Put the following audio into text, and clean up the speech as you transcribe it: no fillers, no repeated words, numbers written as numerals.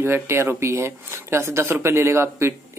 जो है 10 रुपी है, तो यहाँ से 10 रुपये ले लेगा।